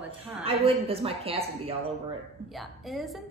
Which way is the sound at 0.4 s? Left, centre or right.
Centre.